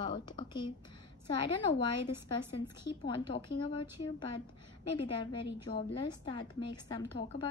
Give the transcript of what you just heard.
Okay, so I don't know why this persons keep on talking about you, but maybe they're very jobless, that makes them talk about.